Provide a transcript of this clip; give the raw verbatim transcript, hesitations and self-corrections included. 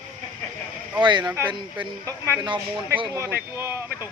อ้อยนะเป็นเป็น ตกมัน เป็นฮอร์โมน ไม่ เพิ่มฮอร์โมน กลัวแต่กลัวไม่ตก